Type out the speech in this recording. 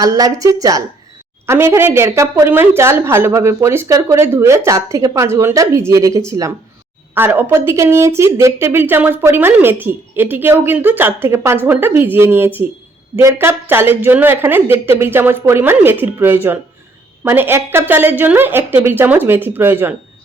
আর লাগছে চাল। আমি এখানে 1.5 কাপ পরিমাণ চাল ভালোভাবে পরিষ্কার করে ধুয়ে 4 থেকে 5 ঘন্টা ভিজিয়ে রেখেছিলাম। আর অপরদিকে নিয়েছি 1.5 টেবিল চামচ পরিমাণ মেথি, এটিকেও কিন্তু 4 থেকে 5 ঘন্টা ভিজিয়ে নিয়েছি। 1.5 কাপ চালের জন্য এখানে 1.5 টেবিল চামচ পরিমাণ মেথির প্রয়োজন, মানে 1 কাপ চালের জন্য 1 টেবিল চামচ মেথি প্রয়োজন।